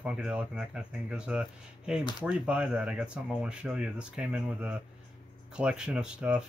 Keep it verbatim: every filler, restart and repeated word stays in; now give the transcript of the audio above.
Funkadelic and that kind of thing. He goes, uh, hey, before you buy that, I got something I want to show you. This came in with a collection of stuff.